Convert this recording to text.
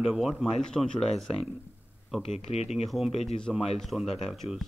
What milestone should I assign? Okay, creating a home page is a milestone that I have chosen.